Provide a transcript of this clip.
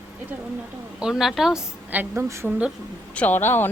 এটার ওড়নাটাও একদম সুন্দর, চড়া।